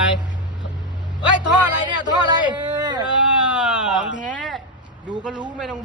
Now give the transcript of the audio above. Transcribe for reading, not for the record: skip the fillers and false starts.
เฮ้ยท่ออะไรเนี่ยท่ออะไร ของแท้ ดูก็รู้ไม่ต้อง